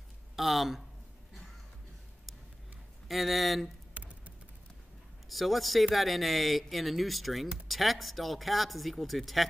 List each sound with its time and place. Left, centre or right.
0.4 s speech: centre
3.1 s speech: centre
3.9 s music: right
5.3 s speech: centre